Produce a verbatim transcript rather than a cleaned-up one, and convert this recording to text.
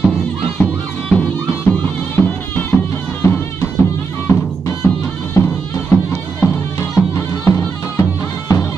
(no speech)